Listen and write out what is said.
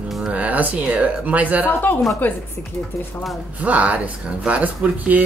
É, assim, mas era... Faltou alguma coisa que você queria ter falado? Várias, cara. Várias porque...